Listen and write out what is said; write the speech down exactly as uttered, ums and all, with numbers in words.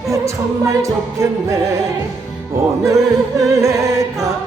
정말 좋겠네. 오늘 내가.